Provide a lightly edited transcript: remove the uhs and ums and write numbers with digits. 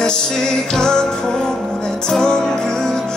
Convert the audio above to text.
시간 보내던 그.